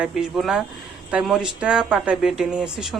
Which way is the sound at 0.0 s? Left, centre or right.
Centre.